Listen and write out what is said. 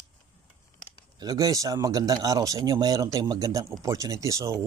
Hello guys, magandang araw sa inyo. Mayroon tayong magandang opportunity. So,